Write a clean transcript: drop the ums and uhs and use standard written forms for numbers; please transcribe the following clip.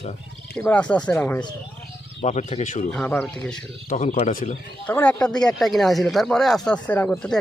এরপর আস্তে আস্তে এরম হয়েছে। বাপের থেকে শুরু? হ্যাঁ, বাপের থেকে শুরু। তখন কয়টা ছিল? তখন একটার দিকে একটা কিনা হয়েছিল, তারপরে আস্তে আস্তে এরম করতে।